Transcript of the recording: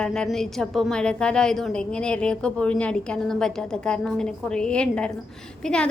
ഉണ്ടായിരുന്നു. ഈ ചപ്പ് മഴക്കാലം ആയതുകൊണ്ട് ഇങ്ങനെ ഇലയൊക്കെ പൊഴിഞ്ഞടിക്കാനൊന്നും പറ്റാത്ത കാരണം അങ്ങനെ കുറേ ഉണ്ടായിരുന്നു. പിന്നെ അത്.